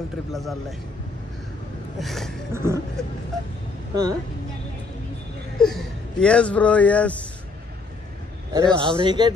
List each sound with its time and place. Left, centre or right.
0.3 s speech: centre
2.0 s speech: centre
2.5 s a man's voice: centre
3.9 s a woman's voice: centre
5.6 s speech: centre
8.5 s a man's voice: centre